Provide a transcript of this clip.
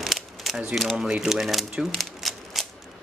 as you normally do in M2.